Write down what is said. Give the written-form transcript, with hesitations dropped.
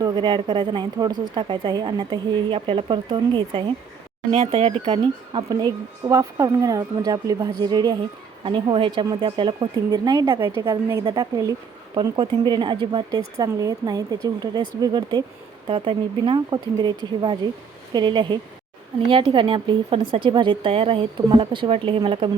वगैरे ॲड करायचं नाही, थोडंसंच टाकायचं आहे. आणि आता हेही आपल्याला परतवून घ्यायचं आहे. आणि आता या ठिकाणी आपण एक वाफ काढून घेणार आहोत, म्हणजे आपली भाजी रेडी आहे. आणि हो, ह्याच्यामध्ये आपल्याला कोथिंबीर नाही टाकायची, कारण मी एकदा टाकलेली, पण कोथिंबीरीने अजिबात टेस्ट चांगली येत नाही, त्याची उलट टेस्ट बिघडते. तर आता मी बिना कोथिंबीरीची ही भाजी केलेली आहे. आणि या ठिकाणी आपली ही फणसाची भाजी तयार आहे. तुम्हाला कशी वाटली हे मला कमेंट.